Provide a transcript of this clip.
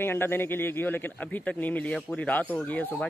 अंडा देने के लिए गई हो, लेकिन अभी तक नहीं मिली है। पूरी रात हो गई है, सुबह।